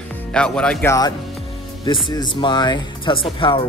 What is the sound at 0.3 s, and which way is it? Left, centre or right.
Speech, centre.